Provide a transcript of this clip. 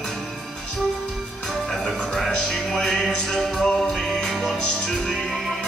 And the crashing waves that brought me once to thee.